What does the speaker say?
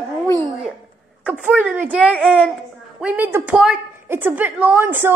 We completed again and we made the part. It's a bit long, so.